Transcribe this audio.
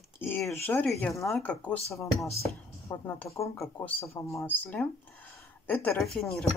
И жарю я на кокосовом масле. Вот на таком кокосовом масле. Это рафинированное.